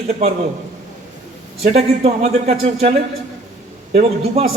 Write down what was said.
যেতে পারবো, সেটা কিন্তু আমাদের কাছেও চ্যালেঞ্জ। এবং 2 মাস।